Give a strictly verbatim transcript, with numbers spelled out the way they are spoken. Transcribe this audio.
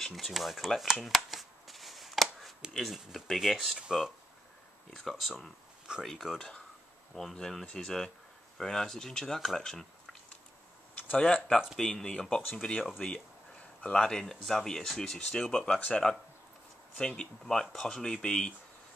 To my collection. It isn't the biggest, but it's got some pretty good ones in, and this is a very nice addition to that collection. So yeah, that's been the unboxing video of the Aladdin Zavvi exclusive steelbook. Like I said, I think it might possibly be